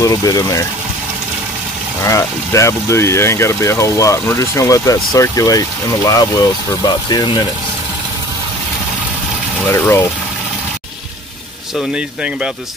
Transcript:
Little bit in there. All right, dab will do you. It ain't got to be a whole lot. And we're just gonna let that circulate in the Livewells for about 10 minutes. And let it roll. So the neat thing about this